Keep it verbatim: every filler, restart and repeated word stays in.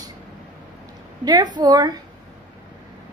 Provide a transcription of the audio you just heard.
Therefore,